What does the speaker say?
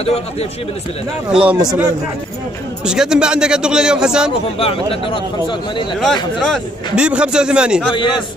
هدول أطيب شيء بالنسبة لنا. اللهم صل على محمد. ايش قد انباع عندك الدغله اليوم حسن؟ معروف انباع من 3 دولارات 85 ل 3 بي ب 85. كويس.